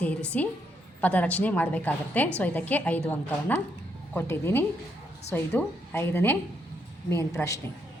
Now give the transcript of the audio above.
ಸೇರಿಸಿ ಪದರಚನೆ ಮಾಡಬೇಕಾಗತ್ತೆ. ಸೊ ಇದಕ್ಕೆ 5 ಅಂಕವನ್ನು ಕೊಟ್ಟಿದ್ದೀನಿ. ಸೊ ಇದು ಐದನೇ ಮೇನ್ ಪ್ರಶ್ನೆ.